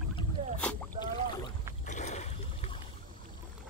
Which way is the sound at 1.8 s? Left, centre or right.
Left.